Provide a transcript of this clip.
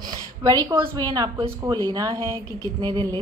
Varicose vein आपको इसको लेना है कि कितने दिन ले।